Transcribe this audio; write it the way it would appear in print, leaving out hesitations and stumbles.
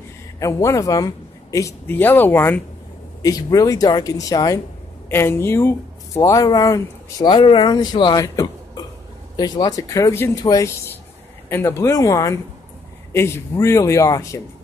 And one of them is the yellow one is really dark inside, and you fly around, slide around the slide. There's lots of curves and twists, and the blue one is really awesome.